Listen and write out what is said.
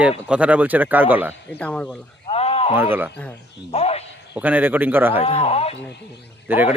কথাটা বলছে এটা কার গলা? এটা আমার গলা। তোমার গলা? হ্যাঁ। বাহ। ওখানে রেকর্ডিং করা হয়? হ্যাঁ, ওখানে রেকর্ডিং।